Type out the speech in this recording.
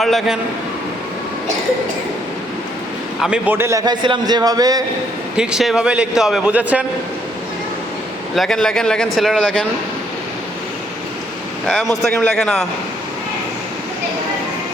লেখেন। আমি বোর্ডে লেখাইছিলাম যেভাবে, ঠিক সেইভাবে লিখতে হবে, বুঝেছেন? লেখেন লেখেন লেখেন, ছেলেরা লেখেন। হ্যাঁ, মুস্তাকিম লেখে না।